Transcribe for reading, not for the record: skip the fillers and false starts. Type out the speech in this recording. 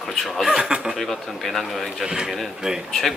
그렇죠. 아주 저희 같은 배낭여행자들에게는 네. 최고.